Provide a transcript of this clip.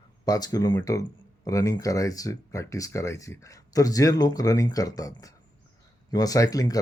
5 kilometre running करायची practice करायची. तर जे लोक रनिंग करतात किंवा सायकलिंग.